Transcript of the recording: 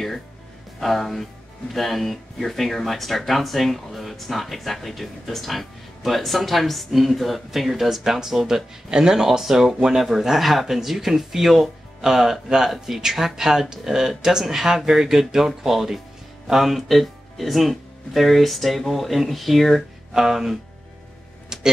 Here, then your finger might start bouncing, although it's not exactly doing it this time. But sometimes the finger does bounce a little bit. And then also, whenever that happens, you can feel that the trackpad doesn't have very good build quality. It isn't very stable in here.